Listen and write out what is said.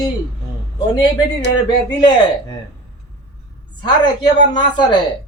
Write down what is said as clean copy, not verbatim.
উনি এই বেটি বে দিলে সারে কি আবার না সারে।